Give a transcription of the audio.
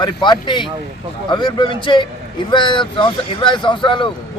మరి పార్టీ ఆవిర్భవించి 25 సంవత్సరాలు.